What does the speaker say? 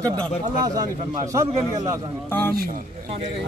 अल्लाह आसानी फरमाए, सब के लिए अल्लाह आसानी। आमीन।